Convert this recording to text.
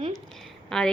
আর।